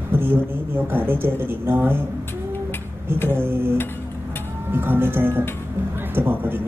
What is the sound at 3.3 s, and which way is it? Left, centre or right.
Speech, right.